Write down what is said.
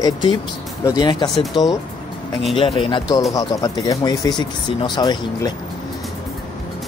El TIPS lo tienes que hacer todo en inglés, rellenar todos los datos, aparte que es muy difícil si no sabes inglés.